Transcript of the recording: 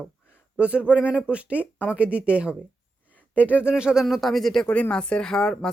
প্রচুর পরিমাণে পুষ্টি আমাকে দিতে হবে। তো এটার জন্য সাধারণত আমি যেটা করি, মাছের হাড়,